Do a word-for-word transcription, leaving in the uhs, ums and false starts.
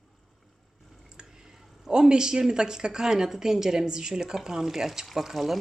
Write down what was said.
on beş yirmi dakika kaynadı. Tenceremizin şöyle kapağını bir açıp bakalım.